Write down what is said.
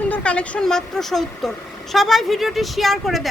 সুন্দর কালেকশন মাত্র 70। সবাই ভিডিওটি শেয়ার করে দেন।